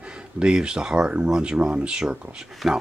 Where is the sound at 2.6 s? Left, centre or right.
Centre.